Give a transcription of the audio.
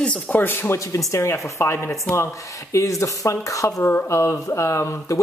This is, of course, what you've been staring at for 5 minutes long, is the front cover of the